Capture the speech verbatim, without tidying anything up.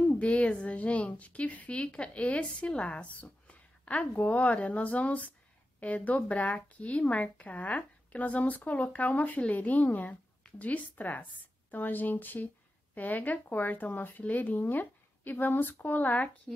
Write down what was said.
Lindeza, gente, que fica esse laço. Agora, nós vamos é, dobrar aqui, marcar, que nós vamos colocar uma fileirinha de strass. Então, a gente pega, corta uma fileirinha e vamos colar aqui.